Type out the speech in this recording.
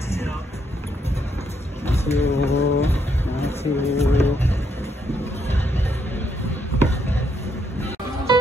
안녕하세요. 안녕하세요.